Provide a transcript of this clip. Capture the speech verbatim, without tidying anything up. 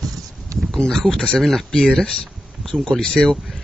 Con la justa se ven las piedras. Es un coliseo.